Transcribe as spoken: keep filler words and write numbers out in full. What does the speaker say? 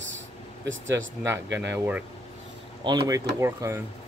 This just not gonna work. Only way to work on.